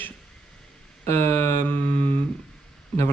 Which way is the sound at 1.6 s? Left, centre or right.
Left.